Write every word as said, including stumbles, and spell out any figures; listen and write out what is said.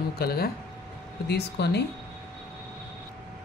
ముక్కలుగా తీసుకొని.